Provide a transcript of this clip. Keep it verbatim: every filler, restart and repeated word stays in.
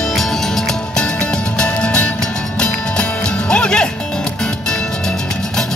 オーケー。